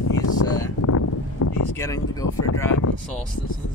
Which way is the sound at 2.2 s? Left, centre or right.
Left.